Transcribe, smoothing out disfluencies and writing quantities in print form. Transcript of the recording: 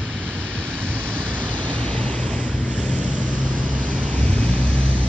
(no speech)